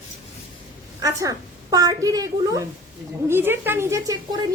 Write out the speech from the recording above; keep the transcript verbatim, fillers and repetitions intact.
আচ্ছা, পার্টির এগুলো নিজেরটা নিজে চেক করে।